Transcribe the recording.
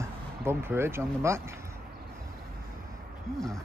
Bumperage on the back.